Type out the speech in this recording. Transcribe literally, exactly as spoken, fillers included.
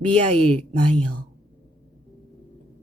미하일 마이어.